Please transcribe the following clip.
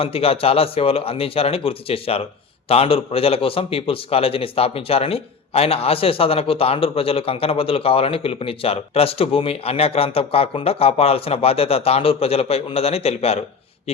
మంత్రిగా చాలా సేవలు అందించారని గుర్తు చేశారు. తాండూరు ప్రజల కోసం పీపుల్స్ కాలేజీని స్థాపించారని, ఆయన ఆశయ సాధనకు తాండూరు ప్రజలు కంకణబద్దులు కావాలని పిలుపునిచ్చారు. ట్రస్ట్ భూమి అన్యాక్రాంతం కాకుండా కాపాడాల్సిన బాధ్యత తాండూరు ప్రజలపై ఉన్నదని తెలిపారు. ఈ